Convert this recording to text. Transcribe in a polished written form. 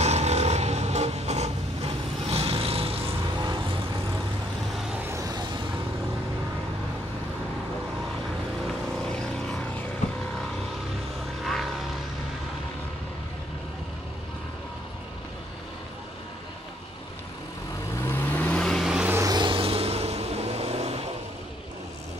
(no speech)